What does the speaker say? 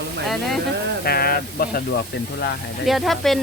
อันนี้ แต่บ่สะดวกเป็นธุระให้ได้ เดี๋ยวถ้าเป็น